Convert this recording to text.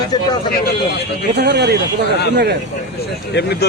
কোথাকার গাড়ি এটা? কোথাকার, কোন জায়গায়? এমনি।